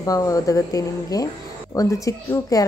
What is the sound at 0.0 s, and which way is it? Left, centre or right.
Speech, left.